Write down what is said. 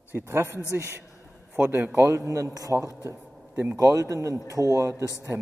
Sie treffen sich vor der goldenen Pforte, dem goldenen Tor des Tempels.